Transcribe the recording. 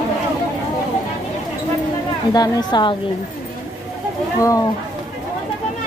Ang daming saging. Oh.